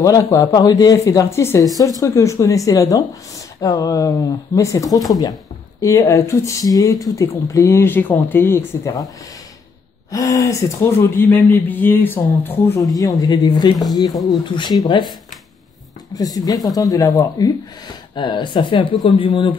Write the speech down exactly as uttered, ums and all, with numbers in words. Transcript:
Voilà quoi, à part E D F et Darty, c'est le seul truc que je connaissais là-dedans. Euh, mais c'est trop trop bien. Et euh, tout y est, tout est complet, j'ai compté, et cetera. Ah, c'est trop joli, même les billets sont trop jolis, on dirait des vrais billets au toucher, bref. Je suis bien contente de l'avoir eu. Euh, ça fait un peu comme du Monopoly.